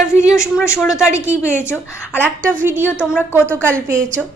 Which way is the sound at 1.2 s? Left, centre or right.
Centre.